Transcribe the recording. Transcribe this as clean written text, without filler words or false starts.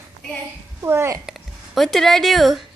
Okay. What? What did I do?